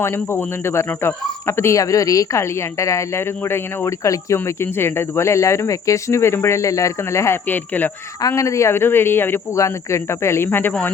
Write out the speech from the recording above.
മോനും പോകുന്നുണ്ട് പറഞ്ഞു കേട്ടോ. അപ്പോൾ ദീ അവർ ഒരേ കളിയാണ്, എല്ലാവരും കൂടെ ഇങ്ങനെ ഓടിക്കളിക്കുകയും വെക്കുകയും ചെയ്യേണ്ടത്. ഇതുപോലെ എല്ലാവരും വെക്കേഷന് വരുമ്പോഴല്ലേ എല്ലാവർക്കും നല്ല ഹാപ്പി ആയിരിക്കുമല്ലോ. അങ്ങനെ ദീ അവർ റെഡി, അവർ പോകാൻ നിൽക്കുന്നുണ്ട്. അപ്പോൾ എളിയമ്മന്റെ മോൻ.